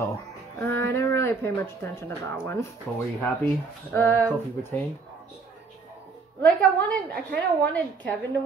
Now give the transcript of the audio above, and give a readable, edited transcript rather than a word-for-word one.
Oh. I didn't really pay much attention to that one. But were you happy? Kofi retained? Like, I kind of wanted Kevin to